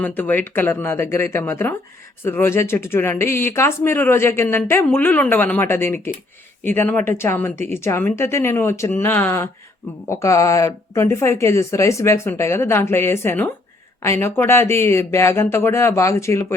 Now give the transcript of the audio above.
White colour నా దగ్గర అయితే మాత్రం. రోజా చెట్టు చూడండి. ఈ కాశ్మీర్ రోజాకి ఏంటంటే ముళ్ళులు ఉండవు అనమాట దీనికి. ఇదనమాట చామంతి. ఈ చామంతి అయితే నేను చిన్న ఒక 25 kgs rice bags ఉంటాయి కదా, దాంట్లో వేసాను. అయినా కూడా అది బ్యాగ్ అంతా కూడా బాగా చీలిపోయింది.